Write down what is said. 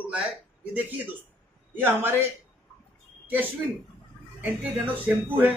है। ये देखिए दोस्तों, ये हमारे केशविन anti dandruff shampoo है।